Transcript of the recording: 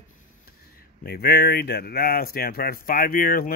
May vary, da-da-da. Stand price, 5-year.